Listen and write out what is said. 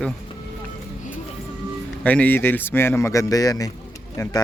Ito. Ay, i-reels mo yan. Maganda yan eh. Yan.